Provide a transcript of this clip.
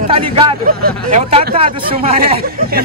Tá ligado? É o Tatá do Sumaré.